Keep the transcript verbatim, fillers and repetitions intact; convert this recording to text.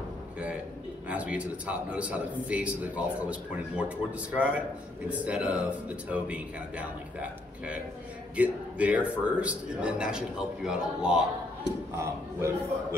Okay, and as we get to the top, notice how the face of the golf club is pointed more toward the sky instead of the toe being kind of down like that, okay? Get there first, and then that should help you out a lot um, with, with.